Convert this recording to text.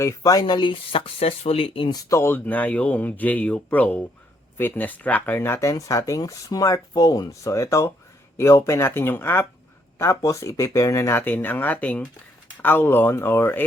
Okay, finally, successfully installed na yung JYouPro fitness tracker natin sa ating smartphone. So, ito, i-open natin yung app. Tapos, i-prepare na natin ang ating Aolon or